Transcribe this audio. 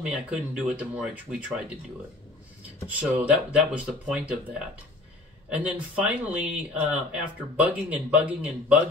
Me I couldn't do it the more we tried to do it. So that was the point of that. And then finally, after bugging and bugging and bugging,